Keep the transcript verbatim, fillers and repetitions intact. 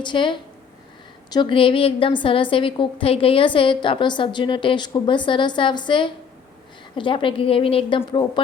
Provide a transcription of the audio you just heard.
છે. જો ગ્રેવી એકદમ સરસ એવી કૂક થઈ ગઈ હશે તો આપણો સબ્જીનો ટેસ્ટ ખૂબ જ સરસ આવશે. એટલે આપણે ગ્રેવીને એકદમ પ્રોપર.